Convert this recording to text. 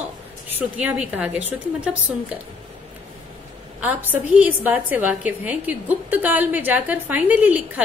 श्रुतियां भी कहा गया। श्रुति मतलब सुनकर। आप सभी इस बात से वाकिफ हैं कि गुप्त काल में जाकर फाइनली लिखा।